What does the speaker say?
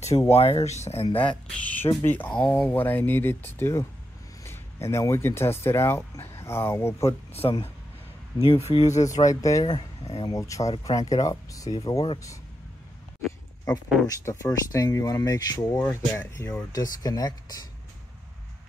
Two wires, and that should be all what I needed to do. And then we can test it out. We'll put some new fuses right there and we'll try to crank it up, see if it works. Of course, the first thing you want to make sure that your disconnect.